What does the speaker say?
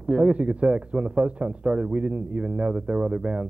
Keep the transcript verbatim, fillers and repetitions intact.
Yeah. I guess you could say that, because when the Fuzztones started, we didn't even know that there were other bands.